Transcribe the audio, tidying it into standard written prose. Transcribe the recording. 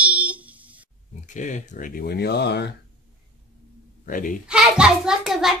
Okay, ready when you are. Ready. Hi guys, welcome back.